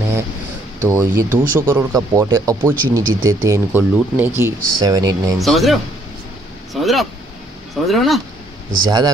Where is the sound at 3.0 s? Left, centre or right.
Right.